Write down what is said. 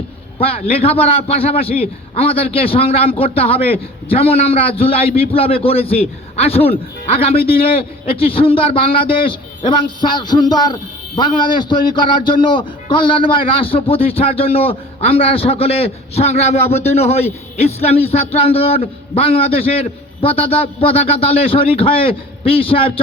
লেখাপড়ার পাশাপাশি আমাদেরকে সংগ্রাম করতে হবে, যেমন আমরা জুলাই বিপ্লবে করেছি। আসুন আগামী দিনে একটি সুন্দর বাংলাদেশ এবং সুন্দর বাংলাদেশ তৈরি করার জন্য, কল্যাণময় রাষ্ট্র প্রতিষ্ঠার জন্য আমরা সকলে সংগ্রামে অবতীর্ণ হই। ইসলামী ছাত্র আন্দোলন বাংলাদেশের পতাকা দলে শরিক হয়ে পীর সাহেব।